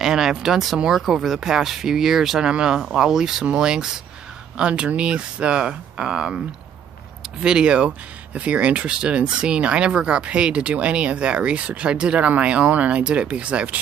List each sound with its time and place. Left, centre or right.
0.0 s speech: centre
7.4 s speech: centre